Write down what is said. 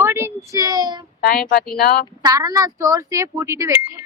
முடிஞ்சுச்சு. டைம் பார்த்தீங்கன்னா சரவணா ஸ்டோர்ஸே பூட்டிட்டு வெளியே.